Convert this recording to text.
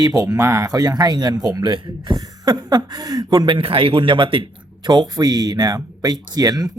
ผมมาเขายังให้เงินผมเลย คุณเป็นใครคุณจะมาติดโช้คฟรีนะไปเขียน